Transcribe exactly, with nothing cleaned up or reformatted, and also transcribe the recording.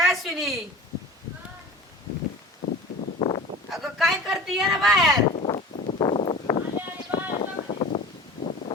अश्विनी, अगं काय करते? ये ना बाहेर.